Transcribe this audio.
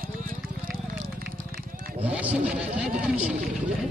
Wasit mereka bikin.